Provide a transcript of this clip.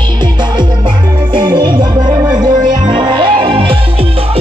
થોડીક બાળસની જબર મજો આવે.